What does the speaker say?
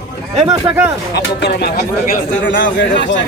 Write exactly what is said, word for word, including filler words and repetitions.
এই মাছ টাকা।